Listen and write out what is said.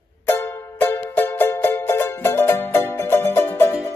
(no speech)